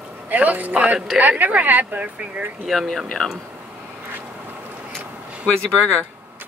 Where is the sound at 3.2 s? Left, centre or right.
Centre.